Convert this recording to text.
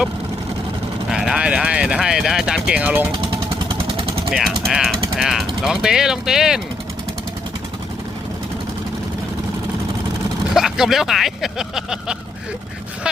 ได้เดี๋ยวให้อาจารย์เก่งเอาลง เนี่ย ระวังเต้นระวังเต้น กับเลี้ยวหาย